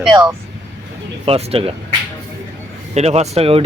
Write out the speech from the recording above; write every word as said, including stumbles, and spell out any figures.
Bills. পাঁচ টাকা। এটা পাঁচ টাকা, ওইটা।